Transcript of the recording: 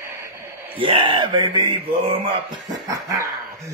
Yeah, baby, blow 'em up.